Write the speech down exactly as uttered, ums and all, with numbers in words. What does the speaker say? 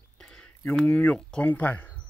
육육공팔.